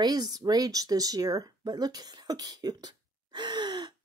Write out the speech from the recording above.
rage this year, but look at how cute.